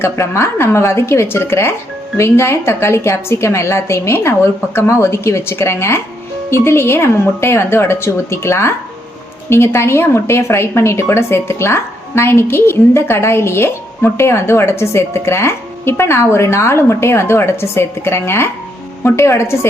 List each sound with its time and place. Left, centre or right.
0.0 s a woman's voice: left